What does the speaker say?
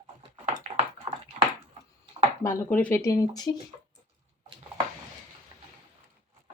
ভালো করে ফেটিয়ে নিচ্ছি।